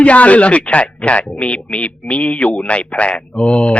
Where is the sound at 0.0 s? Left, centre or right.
Left.